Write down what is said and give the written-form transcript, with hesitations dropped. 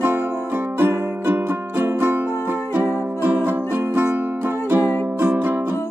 I won't beg. Oh, if I ever lose my legs, oh.